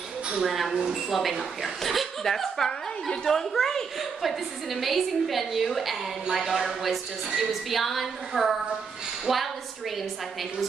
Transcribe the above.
When I'm flubbing up here. That's fine. You're doing great. But this is an amazing venue, and my daughter was just, it was beyond her wildest dreams, I think. It was